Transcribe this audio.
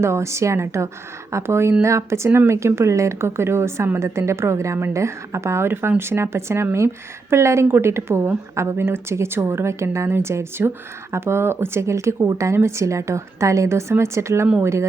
ദോശയാണ് കേട്ടോ. അപ്പോൾ ഇന്ന് അപ്പച്ചനും അമ്മയ്ക്കും പിള്ളേർക്കൊക്കെ ഒരു സമ്മതത്തിന്റെ പ്രോഗ്രാമുണ്ട്. അപ്പോൾ ആ ഒരു ഫംഗ്ഷൻ അപ്പച്ചനും അമ്മയും പിള്ളേരെയും കൂട്ടിയിട്ട് പോവും. അപ്പോൾ പിന്നെ ഉച്ചയ്ക്ക് ചോറ് വെക്കണ്ടെന്ന് വിചാരിച്ചു. അപ്പോൾ ഉച്ചയ്ക്ക് കൂട്ടാനും വെച്ചില്ല കേട്ടോ. തലേദിവസം വെച്ചിട്ടുള്ള മോര്.